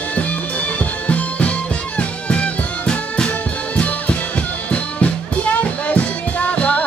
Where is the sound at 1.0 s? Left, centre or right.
Left.